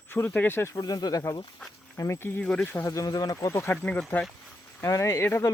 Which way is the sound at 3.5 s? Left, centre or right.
Left.